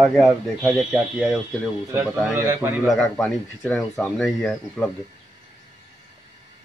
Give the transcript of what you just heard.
गया, अब देखा जाए क्या किया है उसके लिए वो सब बताएंगे। टुल्लू लगा के पानी खींच रहे हैं, वो सामने ही है उपलब्ध।